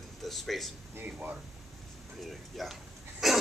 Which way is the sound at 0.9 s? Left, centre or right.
Right.